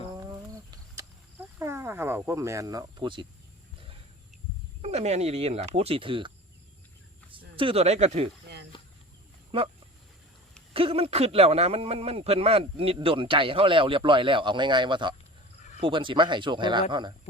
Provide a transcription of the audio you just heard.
เว้าความแม่นเนาะ ผู้สิ มันก็แม่นอีหลีนั่นล่ะ ผู้สิถืก ซื้อตัวใดก็ถืก แม่น เนาะ คือมันคิดแล้วนะ มันเพิ่นมานิดดลใจเฮาแล้วเรียบร้อยแล้ว เอาง่ายๆ ว่าเถาะ ผู้เพิ่นสิมาให้โชคให้ลาภเฮานะ